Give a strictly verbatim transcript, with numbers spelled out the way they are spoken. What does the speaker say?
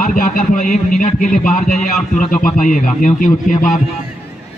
बाहर जाकर थोड़ा एक मिनट के लिए बाहर जाइए और तुरंत वापस आइएगा, क्योंकि उसके बाद।